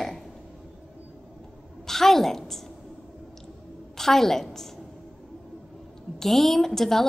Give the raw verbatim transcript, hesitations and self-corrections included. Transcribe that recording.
Pilot, pilot. Game developer.